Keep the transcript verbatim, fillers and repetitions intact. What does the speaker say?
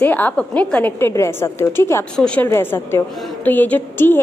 आप अपने कनेक्टेड रह सकते हो, ठीक है, आप सोशल रह सकते हो। तो ये जो टी है।